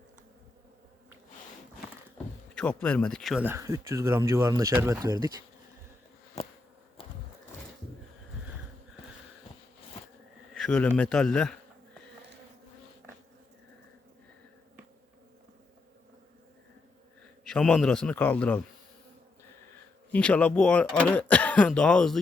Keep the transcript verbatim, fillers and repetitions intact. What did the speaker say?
Çok vermedik. Şöyle üç yüz gram civarında şerbet verdik. Şöyle metalle şamandırasını kaldıralım. İnşallah bu arı daha hızlı.